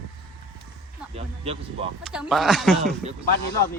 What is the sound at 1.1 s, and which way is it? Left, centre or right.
Speech, centre.